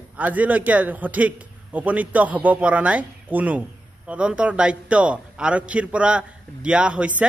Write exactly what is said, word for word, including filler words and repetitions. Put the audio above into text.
আজিলৈকে সঠিক উপনীত হ'ব পৰা নাই কোনো। তদন্তৰ দায়িত্ব আৰক্ষীৰ পৰা দিয়া হৈছে।